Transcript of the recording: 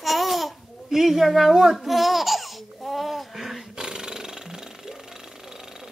Ih, garoto.